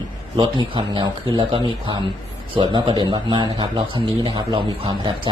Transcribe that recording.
รถมีความเงาขึ้น แล้วก็มีความสวยมากกว่าเดิมมากๆนะครับเราคันนี้นะครับเรามีความประทับใจ